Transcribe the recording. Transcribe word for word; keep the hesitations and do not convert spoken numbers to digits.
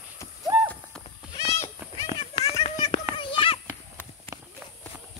Hei, anak belalangnya aku mau lihat.